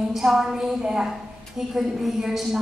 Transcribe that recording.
Telling me that he couldn't be here tonight.